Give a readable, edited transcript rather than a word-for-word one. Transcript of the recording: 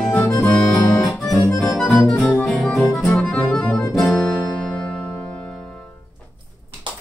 (no speech)